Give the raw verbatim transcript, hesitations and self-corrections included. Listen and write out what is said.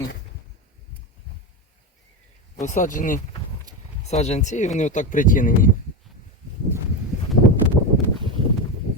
Посаджені саджанці, і вони отак притінені.